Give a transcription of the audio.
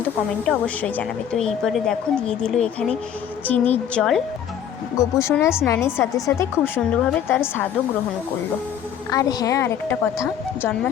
কমেন্টে অবশ্যই জানাবে। তো এইপরে দেখো দিয়ে দিল এখানে চিনির জল। গোপুসোনা স্নানের সাথে সাথে খুব সুন্দরভাবে তার স্বাদও গ্রহণ করলো। আর হ্যাঁ, আরেকটা কথা,